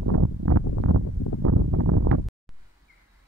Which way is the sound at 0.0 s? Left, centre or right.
Right.